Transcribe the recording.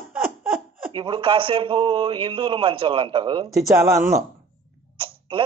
ఇప్పుడు కాసేపు హిందువులు మంచోళ్ళు అంటారు. చాలా అన్నాం.